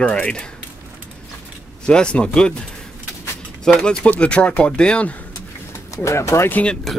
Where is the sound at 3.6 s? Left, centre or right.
Centre.